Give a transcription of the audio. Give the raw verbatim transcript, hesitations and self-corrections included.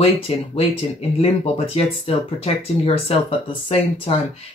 Waiting, waiting in limbo, but yet still protecting yourself at the same time.